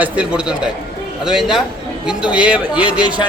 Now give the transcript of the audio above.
అస్థిలు పుడుతుంటాయి. అర్థమైందా? హిందూ ఏ దేశాన్ని.